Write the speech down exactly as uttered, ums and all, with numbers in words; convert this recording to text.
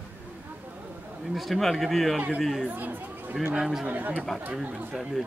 इन्डस्ट्रीमा अलिकति अलिकति रिलिम रायमाझी भनेको बित्तिकै भातृमी भन्ने टाइपले।